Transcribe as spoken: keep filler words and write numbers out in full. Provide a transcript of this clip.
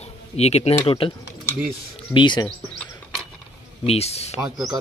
ये कितने हैं टोटल? बीस। बीस हैं, बीस। पांच प्रकार।